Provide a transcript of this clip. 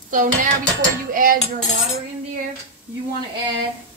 So now before you add your water in there, you want to add